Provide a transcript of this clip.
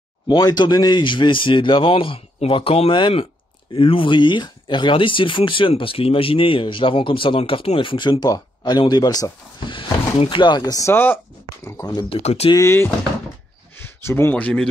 Bon, étant donné que je vais essayer de la vendre, on va quand même l'ouvrir et regarder si elle fonctionne. Parce que imaginez, je la vends comme ça dans le carton et elle fonctionne pas. Allez, on déballe ça. Donc là, il y a ça. Donc on va mettre de côté. C'est bon, moi j'ai mes deux.